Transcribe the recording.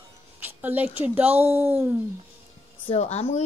Electrodrome. So I'm going.